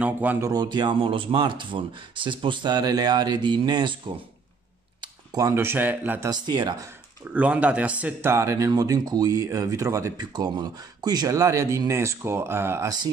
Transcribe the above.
Quando ruotiamo lo smartphone, se spostare le aree di innesco quando c'è la tastiera, lo andate a settare nel modo in cui vi trovate più comodo. Qui c'è l'area di innesco a sinistra.